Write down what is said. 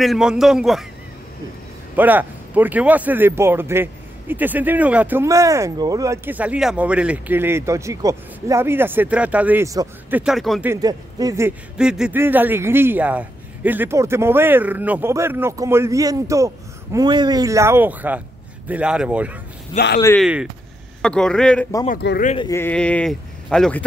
El mondongo. Pará, porque vos haces deporte y te sentís no gastás un mango, boludo. Hay que salir a mover el esqueleto, chicos. La vida se trata de eso, de estar contento, de tener alegría. El deporte, movernos, movernos como el viento mueve la hoja del árbol. ¡Dale! Vamos a correr a los que están.